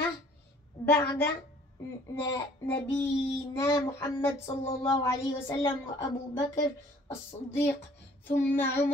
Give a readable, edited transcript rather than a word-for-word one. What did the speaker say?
بعد نبينا محمد صلى الله عليه وسلم وأبو بكر الصديق، ثم عمر.